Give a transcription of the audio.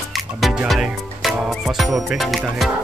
अभी जा रहे हैं फर्स्ट फ्लोर पे मिलता है।